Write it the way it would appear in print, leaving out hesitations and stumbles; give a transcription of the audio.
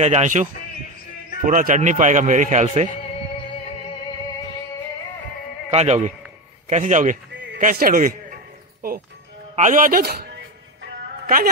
जांशु पूरा चढ़ नहीं पाएगा मेरे ख्याल से। कहाँ जाओगे, कैसे जाओगे, कैसे चढ़ोगे? ओ आ जाओ आ जाओ, कहाँ?